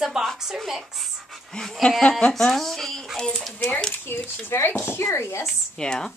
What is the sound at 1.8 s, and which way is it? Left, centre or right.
A woman's voice, centre.